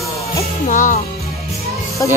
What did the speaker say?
It's small.